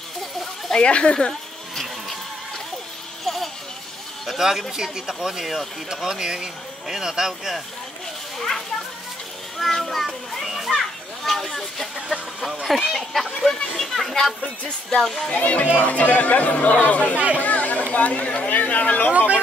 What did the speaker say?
Ayan. Tatawagin mo si Tita Connie. Oh. Tita Connie, eh. Ayun o, tawag ka. Pineapple juice daw.